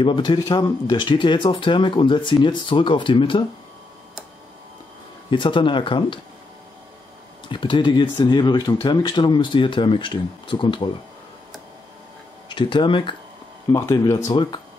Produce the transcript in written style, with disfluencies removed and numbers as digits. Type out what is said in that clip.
Heber betätigt haben. Der steht ja jetzt auf Thermik und setzt ihn jetzt zurück auf die Mitte. Jetzt hat er ihn erkannt. Ich betätige jetzt den Hebel Richtung Thermikstellung, müsste hier Thermik stehen, zur Kontrolle. Steht Thermik, macht den wieder zurück.